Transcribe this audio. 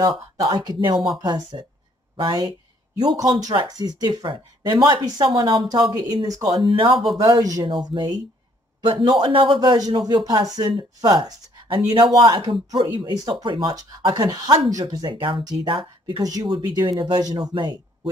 That I could nail my person, right? Your contracts is different. There might be someone I'm targeting that's got another version of me, but not another version of your person first. And you know why I can it's not pretty much, I can 100% guarantee that, because you would be doing a version of me.